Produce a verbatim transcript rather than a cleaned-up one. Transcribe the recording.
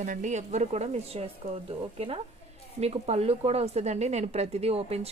అండి, ఎవ్వరు కూడా మిస్ చేసుకోవద్దు, ఓకేనా? మీకు పళ్ళు కూడా వస్తుందండి. నేను ప్రతిదీ ఓపెన్.